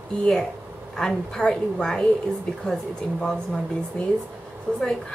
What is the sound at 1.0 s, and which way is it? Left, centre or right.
A woman's voice, centre.